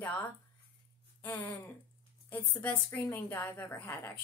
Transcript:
Da, and it's the best Green Maeng Da I've ever had, actually.